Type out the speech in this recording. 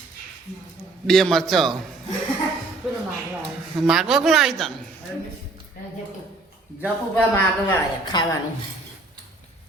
બે મરચો. માગવા કોણ આવી તને? જપુભા માગવા આયા ખાવાનું.